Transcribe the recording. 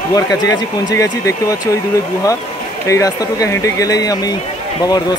গুহার কাছাকাছি পৌঁছে গেছি, দেখতে পাচ্ছি ওই দূরে গুহা। এই রাস্তাটুকু হেঁটে গেলেই আমি বাবার